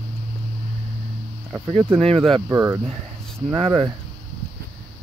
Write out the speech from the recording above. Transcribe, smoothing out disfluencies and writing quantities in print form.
I forget the name of that bird. It's not a